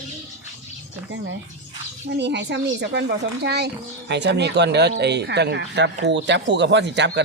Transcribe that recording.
เป็นจังไหน มื่อนี้ให้ซ้ำนี่สะก่อนบ่สมชาย ให้ซ้ำนี้ก่อนเดี๋ยวไอ้จังจับคู่จับคู่กับพ่อสิจับกัน